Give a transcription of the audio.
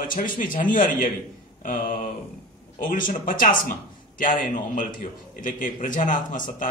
26મી જાન્યુઆરી આવી 1950માં, ત્યારે એનો અમલ થયો. એટલે કે પ્રજાના હાથમાં સત્તા.